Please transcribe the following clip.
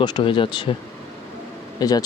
কষ্ট হয়ে যাচ্ছে। এই যে।